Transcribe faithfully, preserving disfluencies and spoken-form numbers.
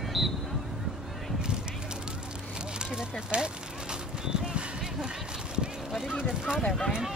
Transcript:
Did she lift her foot? What did you just call there, Brian?